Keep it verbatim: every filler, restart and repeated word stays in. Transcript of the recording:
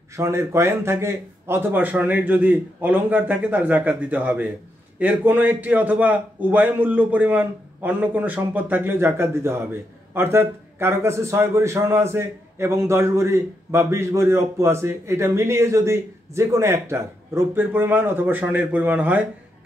স্বর্ণের কয়েন থাকে অথবা স্বর্ণের যদি অলংকার থাকে তার জাকাত দিতে হবে। এর কোনো একটি অথবা উভয় মূল্য পরিমাণ অন্য কোনো সম্পদ থাকলেও জাকাত দিতে হবে। অর্থাৎ কারো কাছে ছয় ভরি স্বর্ণ আছে এবং দশ ভরি বা বিশ ভরি রৌপ্য আছে, এটা মিলিয়ে যদি যে কোনো একটার রৌপ্যের পরিমাণ অথবা স্বর্ণের পরিমাণ হয়।